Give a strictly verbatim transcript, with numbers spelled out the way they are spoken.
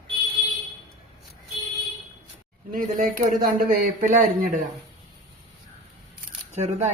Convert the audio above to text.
ഇനി ഇതിലേക്ക് ഒരു തണ്ട് വേപ്പില അരിഞ്ഞിടുക, ചെറുതായി.